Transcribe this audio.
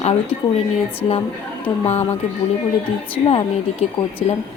আরতি করে নিয়েছিলাম। তো মা আমাকে বলে বলে দিচ্ছিলো, আমি এদিকে করছিলাম।